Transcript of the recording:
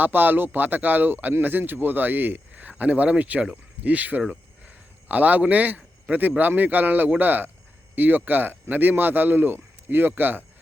పాపాలు పాతకాలు అన్ని నశించిపోతాయి అని వరం ఇచ్చాడు ఈశ్వరుడు. అలాగునే ప్రతి బ్రాహ్మీ కాలంలో కూడా ఈ యొక్క నదీమాతలు ఈ యొక్క